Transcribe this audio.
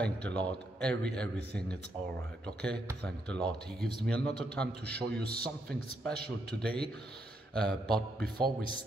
Thank the Lord, everything it's all right, okay? Thank the Lord. He gives me another time to show you something special today. But before we